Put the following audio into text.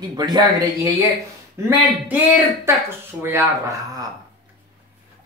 बढ़िया अंग्रेजी है ये। मैं देर तक सोया रहा।